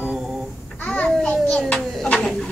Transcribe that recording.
I want picking. Okay.